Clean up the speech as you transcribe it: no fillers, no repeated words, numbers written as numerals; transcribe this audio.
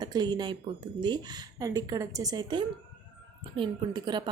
Clean అయిపోతుంది. And ఇక్కడ వచ్చేసి అయితే నేను పుంటికూర.